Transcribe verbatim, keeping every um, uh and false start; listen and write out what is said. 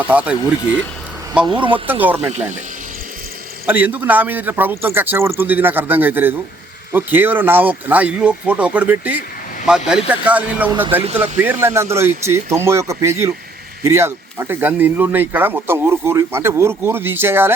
తాతయ్య ఊరికి, మా ఊరు మొత్తం గవర్నమెంట్ ల్యాండే. మళ్ళీ ఎందుకు నా మీద ఇట్లా ప్రభుత్వం కక్ష పడుతుంది? ఇది నాకు అర్థం అవుతలేదు. ఓ కేవలం నా ఒక్- నా ఇల్లు ఒక ఫోటో ఒకటి పెట్టి మా దళిత కాలనీలో ఉన్న దళితుల పేర్లన్నీ అందులో ఇచ్చి తొంభై ఒక్క పేజీలు ఫిర్యాదు. అంటే గన్ని ఇండ్లు ఉన్నాయి ఇక్కడ మొత్తం ఊరుకూరు, అంటే ఊరుకూరు తీసేయాలి.